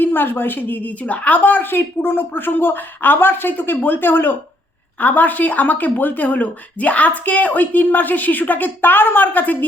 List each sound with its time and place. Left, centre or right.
0.0 s a woman's voice: left